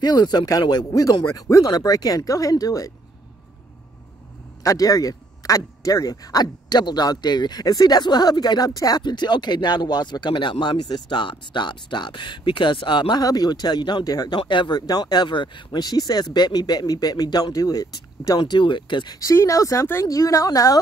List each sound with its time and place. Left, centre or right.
0.0 s speech: left
4.6 s speech: left
13.2 s speech: left
14.5 s speech: left
18.4 s speech: left
19.1 s speech: left